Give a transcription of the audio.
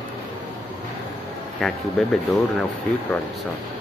Tem aqui o bebedouro, né? O filtro, olha só.